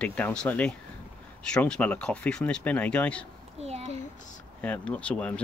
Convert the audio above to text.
Dig down slightly. Strong smell of coffee from this bin, eh guys? Yeah. Yeah, lots of worms.